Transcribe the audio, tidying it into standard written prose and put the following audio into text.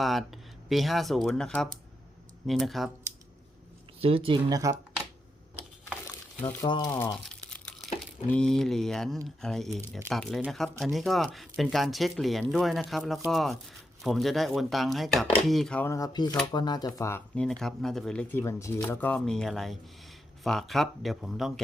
าทปี 50 นะครับ นี่นะครับ ซื้อจริงนะครับ แล้วก็มีเหรียญอะไรอีก เดี๋ยวตัดเลยนะครับ อันนี้ก็เป็นการเช็คเหรียญด้วยนะครับ แล้วก็ผมจะได้โอนตังค์ให้กับพี่เขานะครับ พี่เขาก็น่าจะฝากนี่นะครับ น่าจะเป็นเลขที่บัญชี แล้วก็มีอะไรฝากครับ เดี๋ยวผมต้องแกะ